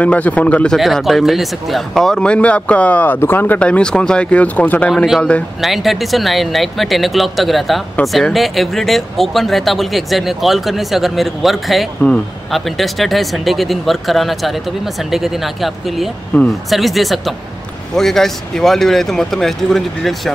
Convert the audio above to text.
मोइन भाई से फ़ोन कर ले सकते हैं हर टाइम में। ले सकते हैं आप। और मोइन भाई, आपका दुकान का टाइमिंग्स कौन सा है, कौन सा टाइम में निकालते हैं? 9:30 से नाइट में 10 o'clock तक रहता। Sunday everyday open रहता बोल के एग्जैक्ट नहीं। कॉल करने से अगर मेरे को वर्क है, आप इंटरेस्टेड है, संडे के दिन वर्क कराना चाह रहे हैं, तो भी मैं संडे के दिन आके आपके लिए सर्विस दे सकता हूँ। ఓకే గాయ్స్, ఇవాళ వీడియో అయితే మొత్తం ఎస్డి గురించి డీటెయిల్స్.